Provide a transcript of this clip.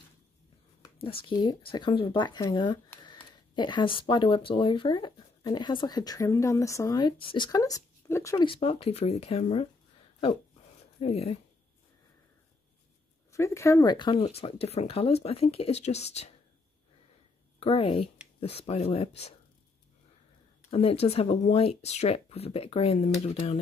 That's cute. So it comes with a black hanger. It has spider webs all over it, and it has like a trim down the sides. It's kind of looks really sparkly through the camera. Oh, there we go. Through the camera it kind of looks like different colours, but I think it is just grey, the spider webs. And then it does have a white strip with a bit of grey in the middle down.